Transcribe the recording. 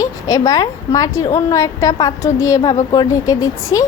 এবার মাটির অন্য একটা পাত্র দিয়ে এভাবে করে ঢেকে দিচ্ছি।